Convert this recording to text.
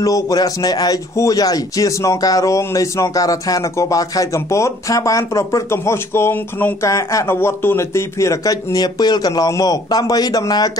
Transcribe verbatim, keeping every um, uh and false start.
លោកវរៈស្នេហ៍ឯកហួយ៉ៃជាស្នងការរងនៃស្នងការដ្ឋាននគរបាលខេត្តកំពតថាបានប្រព្រឹត្តកំហុសឆ្គងក្នុងការអនុវត្តតួនាទីភារកិច្ចនាពេលកន្លងមកដើម្បីដំណើរ។